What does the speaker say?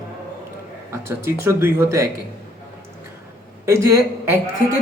আচ্ছা, চিত্র 2 হতে 1-এ এই যে 1 থেকে